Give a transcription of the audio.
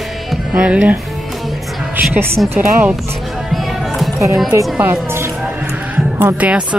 Olha, acho que é cintura alta. 44. Ó, tem essas.